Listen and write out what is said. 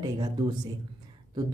कटेगा 2 से, तो।